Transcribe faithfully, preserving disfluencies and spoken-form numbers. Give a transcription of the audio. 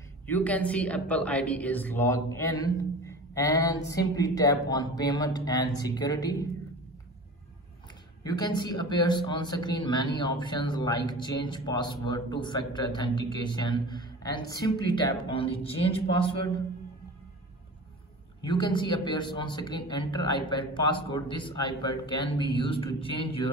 You can see Apple I D is logged in, and simply tap on payment and security. You can see appears on screen many options like change password, two-factor authentication, and simply tap on the change password. You can see appears on screen enter iPad passcode. This iPad can be used to change your